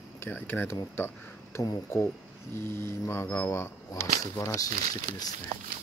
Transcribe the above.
いけないと思った。ともこ今川。わあ、素晴らしい素敵ですね。